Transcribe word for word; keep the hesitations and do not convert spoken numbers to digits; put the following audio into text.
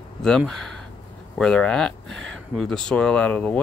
them where they're at, move the soil out of the way.